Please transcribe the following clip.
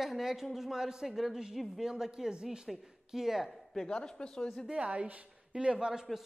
Internet, um dos maiores segredos de venda que existem, que é pegar as pessoas ideais e levar as pessoas